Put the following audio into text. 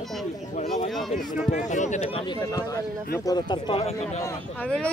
No puedo estar todo.